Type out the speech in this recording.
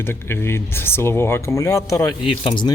від силового акумулятора, і там знизу.